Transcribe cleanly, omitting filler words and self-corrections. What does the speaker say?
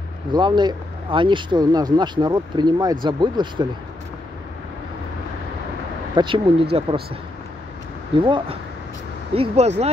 Главное, они что, наш народ принимает за быдло, что ли? Почему нельзя просто? Их бы, знаете,